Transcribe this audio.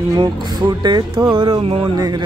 মুখ ফুটে তোর মনের।